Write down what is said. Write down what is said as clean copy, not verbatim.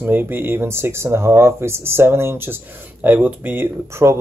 maybe even 6.5. With 7 inches, I would be